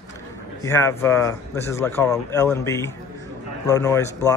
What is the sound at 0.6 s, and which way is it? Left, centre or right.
Speech, centre.